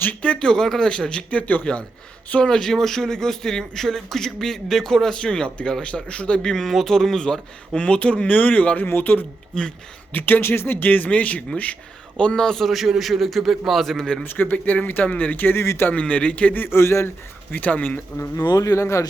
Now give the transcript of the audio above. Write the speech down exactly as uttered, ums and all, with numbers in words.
Ciklet yok arkadaşlar, ciklet yok yani. Sonracığıma şöyle göstereyim. Şöyle küçük bir dekorasyon yaptık arkadaşlar. Şurada bir motorumuz var. O motor ne örüyor kardeşim? Motor dükkan içerisinde gezmeye çıkmış. Ondan sonra şöyle şöyle köpek malzemelerimiz, köpeklerin vitaminleri, kedi vitaminleri, kedi özel vitamin. Ne oluyor lan kardeşim?